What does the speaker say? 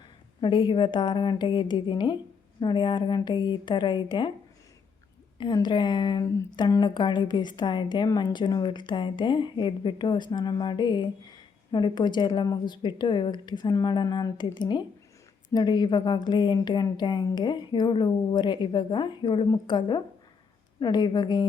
ನೋಡಿ, ಇವತ್ತು 6 ಗಂಟೆಗೆ ಎದ್ದಿದ್ದೀನಿ. ನೋಡಿ, 6 ಗಂಟೆಗೆ ಈ ಥರ ಇದೆ. ಅಂದರೆ ತಣ್ಣಗೆ ಗಾಳಿ ಬೀಸ್ತಾ ಇದೆ, ಮಂಜುನೂ ಬೀಳ್ತಾ ಇದೆ. ಎದ್ಬಿಟ್ಟು ಸ್ನಾನ ಮಾಡಿ ನೋಡಿ ಪೂಜೆ ಎಲ್ಲ ಮುಗಿಸ್ಬಿಟ್ಟು ಇವಾಗ ಟಿಫನ್ ಮಾಡೋಣ ಅಂತಿದ್ದೀನಿ. ನೋಡಿ, ಇವಾಗಲೇ 8 ಗಂಟೆ ಹಂಗೆ, 7:30, ಇವಾಗ 7:45. ನೋಡಿ, ಇವಾಗ.